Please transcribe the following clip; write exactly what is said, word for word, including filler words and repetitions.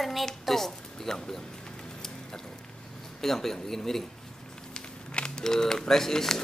Cornetto. Tes, pegang, pegang. Satu. Pegang, pegang, begini miring. The price is.